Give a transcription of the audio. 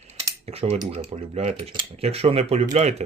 Якщо ви дуже полюбляєте часник. Якщо не полюбляєте,